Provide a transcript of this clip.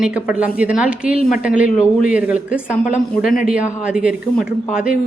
இணைக்கப்படலாம். இதனால் கீழ் மட்டங்களில் உள்ள ஊழியர்களுக்கு சம்பளம் உடனடியாக அதிகரிக்கும் மற்றும் பதவி.